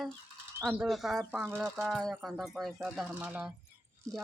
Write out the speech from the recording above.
आंधळ काय पांगळं काय, एखादा पैसा धर्माला.